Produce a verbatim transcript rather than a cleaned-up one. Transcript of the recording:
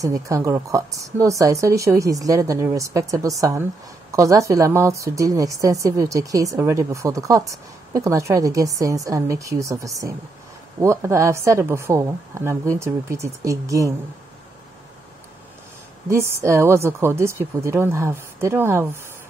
In the kangaroo court. No, sir, it's only showing he's learned and a respectable son, because that will amount to dealing extensively with a case already before the court. We can try to get sense and make use of the same. What I've said it before, and I'm going to repeat it again. This, uh, what's it called? These people, they don't have, they don't have.